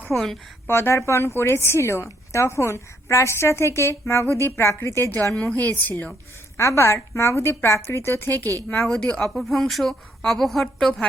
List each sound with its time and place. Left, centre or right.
0.1 s a woman's voice: centre
0.7 s a woman's voice: left
4.7 s a woman's voice: left
5.4 s a woman's voice: left
6.6 s a woman's voice: left
9.0 s a woman's voice: centre
9.2 s a woman's voice: centre